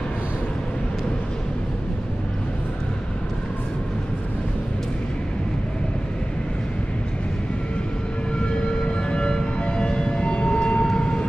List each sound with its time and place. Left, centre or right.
8.6 s civil defense siren: left
9.7 s siren: left
10.9 s vehicle: left